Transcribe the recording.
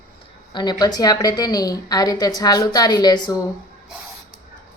અને પછી આપણે તેની આ રીતે છાલ ઉતારી લેશું.